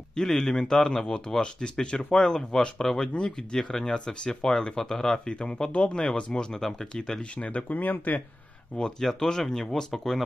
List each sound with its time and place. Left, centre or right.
0.1 s speech: centre
2.8 s speech: centre
3.9 s speech: left
4.4 s speech: centre
5.2 s speech: left
7.3 s speech: left
7.6 s speech: left
8.7 s speech: left
9.0 s speech: centre
9.9 s speech: centre